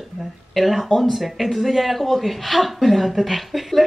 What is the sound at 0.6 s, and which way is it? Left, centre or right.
Speech, centre.